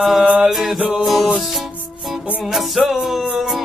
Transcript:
Dos, una sola.